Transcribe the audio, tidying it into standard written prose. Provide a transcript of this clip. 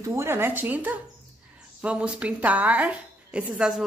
Pintura, né? Tinta. Vamos pintar esses azulejos.